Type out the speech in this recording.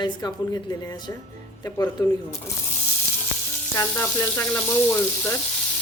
Slice कापून घेतलेल्या आहे अशा, त्या परतून घेऊ आपण. कांदा आपल्याला चांगला मऊ होईल तर.